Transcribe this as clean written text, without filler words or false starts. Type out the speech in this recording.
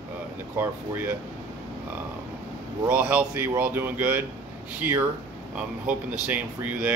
in the car for you. We're all healthy. We're all doing good here. I'm hoping the same for you there.